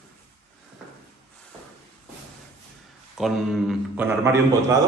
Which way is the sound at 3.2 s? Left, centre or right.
Centre.